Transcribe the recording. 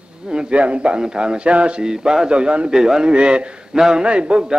ၸႅင်ႈပၢင်ထၢင်ႇသျႃးသီႇပႃး ၸဝ်ႈယွၼ်းပေႇယွၼ်းဝေႇ ၼင်ႇၼႆ ပုတ်ႉထ